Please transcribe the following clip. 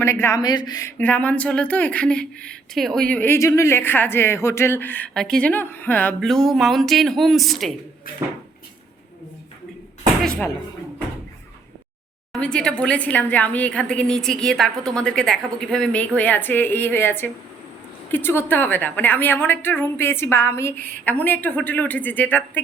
মানে গ্রামাঞ্চলে তো এখানে ঠিক ওই এই জন্য লেখা যে হোটেল কি যেন blue mountain homestay, বেশ ভালো। আমি যেটা বলেছিলাম যে আমি এখান থেকে নিচে গিয়ে তারপর তোমাদেরকে দেখাবো কীভাবে মেঘ হয়ে আছে, এই হয়ে আছে, কিচ্ছু করতে হবে না। মানে আমি এমন একটা রুম পেয়েছি বা আমি এমনই একটা হোটেলে উঠেছি যেটার থেকে।